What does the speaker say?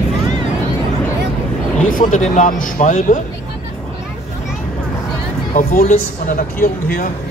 Lief unter dem Namen Schwalbe, obwohl es von der Lackierung her